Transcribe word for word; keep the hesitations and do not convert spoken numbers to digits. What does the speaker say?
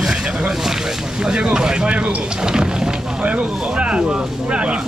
两百块，两百块，八一个五，八一个五，八一个五。有啦，有啦。